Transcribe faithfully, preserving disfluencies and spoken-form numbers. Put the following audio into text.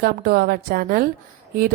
Welcome to our channel. ఈ.